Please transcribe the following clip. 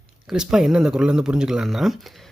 கிறிஸ்பாக என்ன இந்த குறள்லேருந்து புரிஞ்சுக்கலாம்னா,